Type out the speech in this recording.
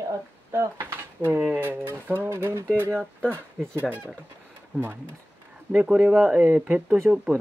あった、その限定であった1台だと思われます。で、これは、ペットショップ。